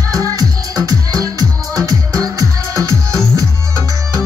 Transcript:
(no speech)